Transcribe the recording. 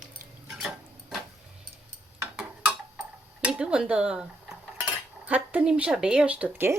ಇದು ಒಂದು 10 ನಿಮಿಷ ಬೇಯೋಷ್ಟೊತ್ತಿಗೆ.